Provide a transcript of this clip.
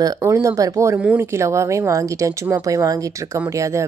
உளுந்தம்பருப்பு ஒரு 3 கிலோவாகவே வாங்கிட்டேன். சும்மா போய் வாங்கிட்டு இருக்க முடியாது.